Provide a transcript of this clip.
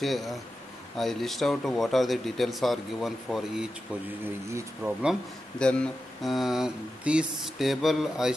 I list out what are the details are given for each position, each problem. Then this table I